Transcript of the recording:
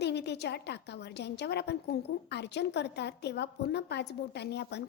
देवतेच्या टाकावर ज्यांच्यावर आपण कुंकू अर्चन करतात तेव्हा पूर्ण 5 बोटांनी आपण.